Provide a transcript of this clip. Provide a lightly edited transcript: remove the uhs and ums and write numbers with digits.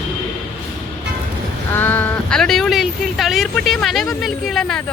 ಅಲ್ಲೋಡಿ, ಇವಳು ಇಲ್ಲಿ ಕೀಳ್ತಾಳೆ. ಇರ್ಪುಟಿ, ಮನೆಗೆ ಹೋದ್ಮೇಲೆ ಕೀಳೋಣ ಅದು.